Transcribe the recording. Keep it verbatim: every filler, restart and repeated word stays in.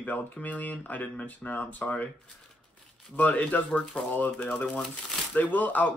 Veld Chameleon. I didn't mention that, I'm sorry. But it does work for all of the other ones. They will out.